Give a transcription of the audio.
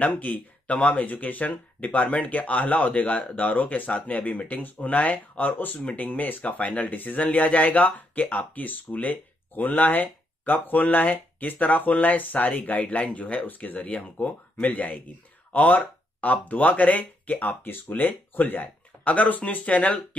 की तमाम education department के आला ओहदेदारों के साथ में अभी मीटिंग होना है और उस मीटिंग में इसका फाइनल डिसीजन लिया जाएगा कि आपकी स्कूलें खोलना है, कब खोलना है, किस तरह खोलना है, सारी गाइडलाइन जो है उसके जरिए हमको मिल जाएगी। और आप दुआ करें कि आपकी स्कूलें खुल जाए। अगर उस न्यूज चैनल।